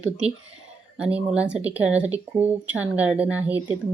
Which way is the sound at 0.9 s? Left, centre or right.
Centre.